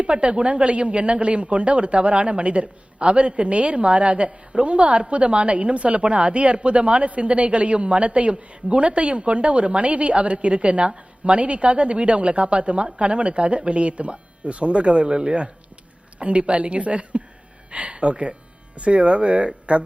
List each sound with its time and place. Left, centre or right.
0.0 s speech: right